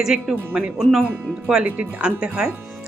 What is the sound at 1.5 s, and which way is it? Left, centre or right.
Speech, centre.